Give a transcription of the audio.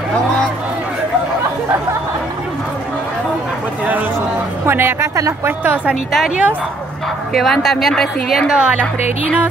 Bueno, y acá están los puestos sanitarios que van también recibiendo a los peregrinos.